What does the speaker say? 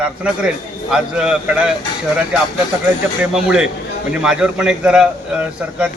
प्रार्थना करेल आज कडा शहराच्या आपल्या सगळ्यांच्या प्रेमामुळे, म्हणजे माझ्यावर पण एक जरा सरकार.